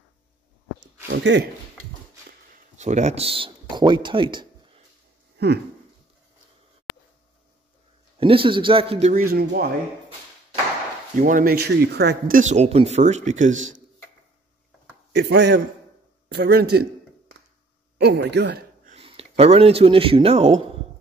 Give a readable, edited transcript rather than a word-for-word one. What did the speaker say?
Okay, so that's quite tight. And this is exactly the reason why you want to make sure you crack this open first, because if I run into, oh my God, if I run into an issue now,